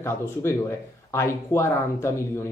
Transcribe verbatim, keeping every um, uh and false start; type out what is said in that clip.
Superiore ai quaranta milioni.